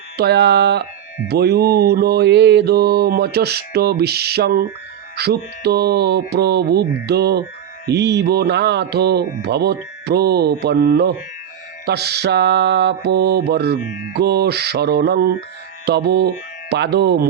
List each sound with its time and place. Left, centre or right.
0.2 s speech: right
1.3 s mantra: right
7.9 s speech: right